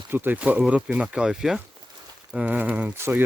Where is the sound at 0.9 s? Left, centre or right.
Centre.